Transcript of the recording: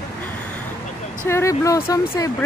Cherry blossom.